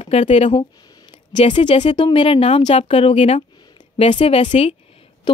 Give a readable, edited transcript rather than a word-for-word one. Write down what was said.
करते रहो। जैसे जैसे तुम मेरा नाम जाप करोगे ना, वैसे वैसे।